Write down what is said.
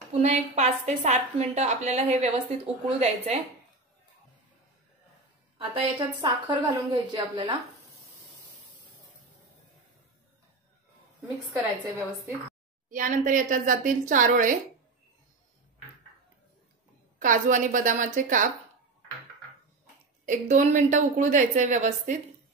पुन्हा एक 5 ते 7 मिनिटं आपल्याला हे व्यवस्थित उकळू द्यायचंय. आता याच्यात साखर घालून घ्यायची आपल्याला, मिक्स करायचंय व्यवस्थित. यानंतर याच्यात जातील चारोळे, काजू आणि बदामाचे काप. एक 2 मिनिटं उकळू द्यायचंय व्यवस्थित.